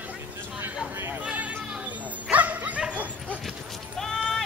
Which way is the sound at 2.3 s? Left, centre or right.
Right.